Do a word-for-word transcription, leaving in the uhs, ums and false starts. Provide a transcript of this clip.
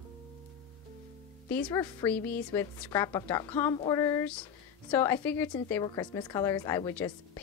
These were freebies with scrapbook dot com orders, so I figured since they were Christmas colors, I would just